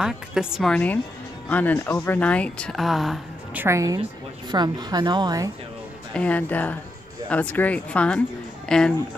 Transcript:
Back this morning on an overnight train from Hanoi, and that was great fun. And